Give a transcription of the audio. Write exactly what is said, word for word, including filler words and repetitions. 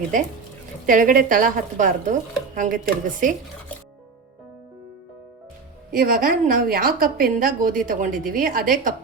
ಇದೆ. ಕೆಳಗಡೆ ತಳ ಹತ್ತಬಾರ್ದು, ಹಾಗೆ ತಿರುಗಿಸಿ. ಇವಾಗ ನಾವು ಯಾವ ಕಪ್ಪಿಂದ ಗೋಧಿ ತೊಗೊಂಡಿದ್ದೀವಿ, ಅದೇ ಕಪ್.